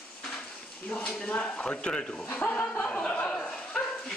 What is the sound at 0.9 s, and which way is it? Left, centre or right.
A man's voice, left.